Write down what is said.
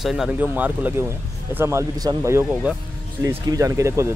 सारी नारंगी मार्क लगे हुए हैं। ऐसा माल भी किसान भाइयों को होगा, इसलिए इसकी भी जानकारी आपको।